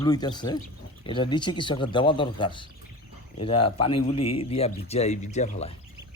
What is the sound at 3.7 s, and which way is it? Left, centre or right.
A man's voice, left.